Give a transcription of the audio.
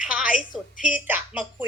ท้ายสุดที่จะมาคุย